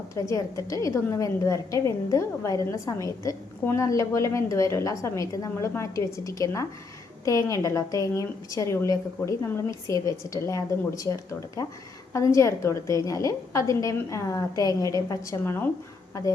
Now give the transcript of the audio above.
അത്രയും ചേർത്തിട്ട് ഇതൊന്ന് വെന്ത് വരട്ടെ. വെന്ത് വരുന്ന സമയത്ത് കൂൺ നല്ലപോലെ വെന്ത് വരുമല്ലോ, ആ സമയത്ത് നമ്മൾ മാറ്റി വെച്ചിട്ടിരിക്കുന്ന തേങ്ങ ഉണ്ടല്ലോ, തേങ്ങയും ചെറിയ ഉള്ളിയൊക്കെ കൂടി നമ്മൾ മിക്സ് ചെയ്ത് വെച്ചിട്ടല്ലേ, അതും കൂടി ചേർത്ത് കൊടുക്കുക. അതും ചേർത്ത് കൊടുത്തു കഴിഞ്ഞാൽ അതിന്റെയും തേങ്ങയുടെയും പച്ചമണവും.